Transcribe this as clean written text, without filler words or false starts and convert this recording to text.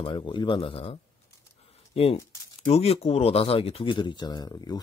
말고 일반 나사. 여기에 꼽으로 나사 이게 두 개 들어있잖아요. 요.